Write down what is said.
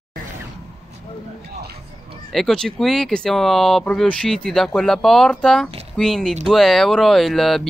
Eccoci qui che siamo proprio usciti da quella porta, quindi 2 euro il